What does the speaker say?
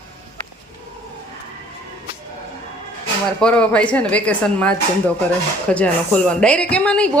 અમારા પર્વભાઈ છે ને વેકેશનમાં જ ધંધો કરે, ખજાનો ખોલવાનો. ડાયરેક્ટ એમાં નહીં.